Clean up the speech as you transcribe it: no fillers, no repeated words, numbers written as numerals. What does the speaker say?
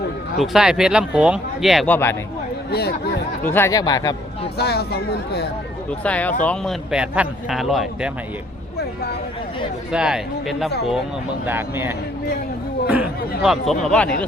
ลูกไส้เพชรลำโขงแยกว่าบาทนี่ แยกแยก ลูกไส้แยกบาทครับ ลูกไส้เอา28,000 ลูกไส้เอา28,500แถมให้อีก ลูกไส้เพชรลำโขงเอาเมืองดากแม่ พร้อมสมหรือว่านี่หรือ